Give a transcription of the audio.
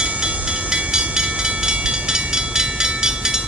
(no speech)